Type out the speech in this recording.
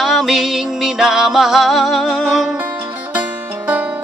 Aming minamahal.